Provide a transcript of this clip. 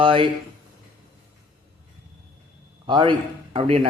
ஆழி அப்படின்னா.